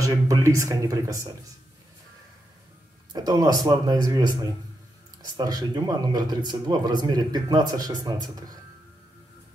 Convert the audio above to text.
Близко не прикасались. Это у нас славно известный старший Дюма номер 32 в размере 15 шестнадцатых.